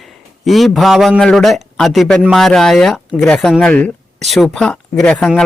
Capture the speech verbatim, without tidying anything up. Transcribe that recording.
ഈ ഭാവങ്ങളുടെ അധിപന്മാരായ ഗ്രഹങ്ങൾ ശുഭഗ്രഹങ്ങൾ.